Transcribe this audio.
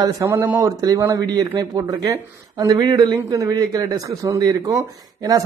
அது சம்மந்தமாக ஒரு தெளிவான வீடியோ ஏற்கனவே போட்டிருக்கேன். அந்த வீடியோட லிங்க் இந்த வீடியோ கீழே டிஸ்கிரிப்ஷன் வந்து இருக்கும். ஏன்னா